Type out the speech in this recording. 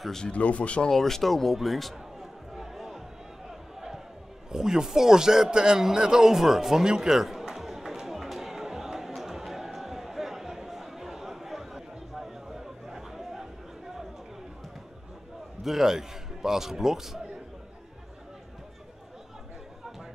Je ziet Lovosang alweer stomen op links. Goeie voorzet en net over van Nieuwkerk. De Rijk, paas geblokt.